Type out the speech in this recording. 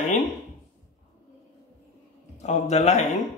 Of the line.